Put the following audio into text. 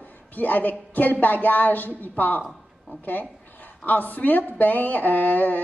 puis avec quel bagage il part. OK? Ensuite, ben,